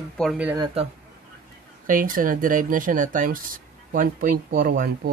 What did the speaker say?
Formula na to. Okay, so na-derive na siya na times 1.414.